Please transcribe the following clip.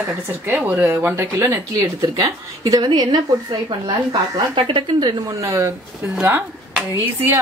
கிடச்சிருக்கு. ஒரு 1.5 கிலோ நெத்திலி எடுத்திருக்கேன். இதை வந்து என்ன போட்டு ஃப்ரை பண்ணலான்னு பார்க்கலாம். டக்கு டக்குன்னு 2-3 இதுதான் ஈஸியாக.